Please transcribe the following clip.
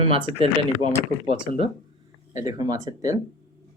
মাছের তেলটা নিব, আমার খুব পছন্দ। এই দেখুন মাছের তেল।